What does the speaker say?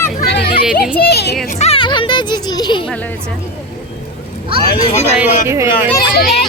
দিদি রেডি, ঠিক আছে, ভালো হয়েছে। ভাই রেডি হয়ে গেছে।